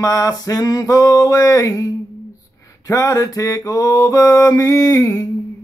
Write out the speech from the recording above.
My sinful ways try to take over me.